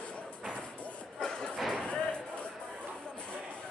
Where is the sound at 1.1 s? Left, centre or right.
Centre.